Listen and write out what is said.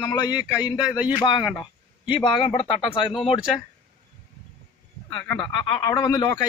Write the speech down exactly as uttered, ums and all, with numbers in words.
നമ്മൾ ഈ കൈയിന്റെ ഈ ഭാഗം കണ്ടോ, ഈ ഭാഗം ഇവിടെ തട്ടാൻ സാധ്യത. ഒന്ന് ഓടിച്ചേ, ആ കണ്ടോ, അവിടെ വന്ന് ലോക്കായി.